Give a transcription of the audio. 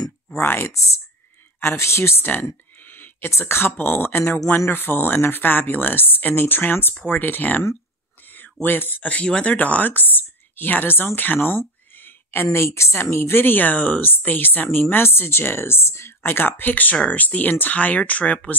Rides out of Houston. It's a couple, and they're wonderful and they're fabulous. And they transported him with a few other dogs. He had his own kennel, and they sent me videos. They sent me messages. I got pictures. The entire trip was